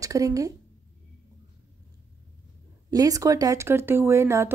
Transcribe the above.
करेंगे। लेस को अटैच करते हुए ना तो